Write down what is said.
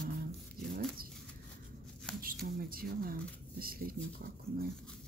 Делать. Вот что мы делаем. Последнюю, как мы.